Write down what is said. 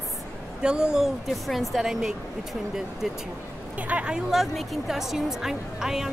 The little difference that I make between the two. I love making costumes. I am.